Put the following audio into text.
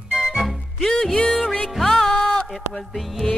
Do you recall it was the year?